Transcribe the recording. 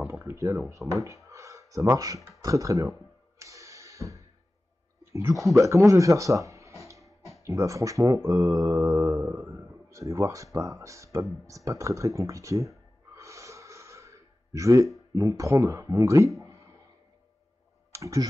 N'importe lequel, on s'en moque. Ça marche très très bien. Du coup, bah, comment je vais faire ça? Bah, franchement, vous allez voir, c'est pas très très compliqué. Je vais donc prendre mon gris, que je